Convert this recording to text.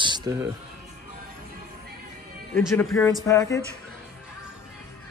The engine appearance package.